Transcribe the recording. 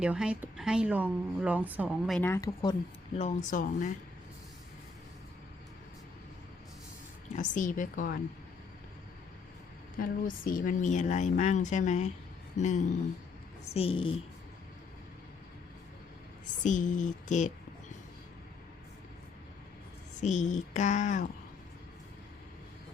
ดี๋ยวให้ลองสองไปนะทุกคนลองสองนะ เอาสี่ไปก่อน ถ้ารูดสีมันมีอะไรมั่งใช่ไหม1 4 4 7 4 9